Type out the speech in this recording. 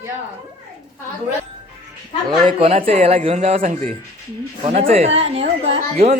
होय, कोणाचं आहे? याला घेऊन जावं सांगते. कोणाचं आहे? नेऊ का? घेऊन.